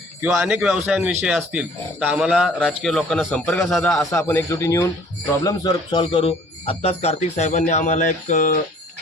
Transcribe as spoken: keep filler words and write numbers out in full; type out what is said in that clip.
किंवा अनेक व्यवसायांविषयी असतील, तर आम्हाला राजकीय लोकांना संपर्क साधा. असा आपण एकजुटीने येऊन प्रॉब्लेम सॉल्व करू. आत्ताच कार्तिक साहेबांनी आम्हाला एक अ,